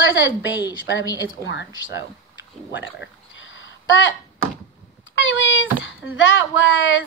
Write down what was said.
Says beige, but I mean, it's orange, so whatever. But anyways, that was